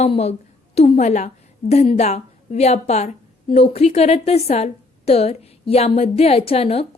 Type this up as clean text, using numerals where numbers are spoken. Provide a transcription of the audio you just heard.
मग तुम्हाला धंदा, व्यापार, नोकरी करत असाल तर यामध्ये अचानक.